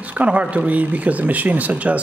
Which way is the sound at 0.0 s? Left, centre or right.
Right.